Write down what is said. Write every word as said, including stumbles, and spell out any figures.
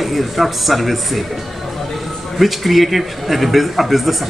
Is not servicing, which created a, a business.